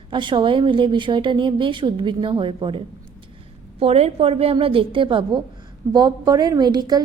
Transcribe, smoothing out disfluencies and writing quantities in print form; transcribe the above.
আর সবাই মিলে বিষয়টা নিয়ে বেশ উদ্বিগ্ন হয়ে পড়ে। পরের পর্বে আমরা দেখতে পাবো বব্বরের মেডিকেল।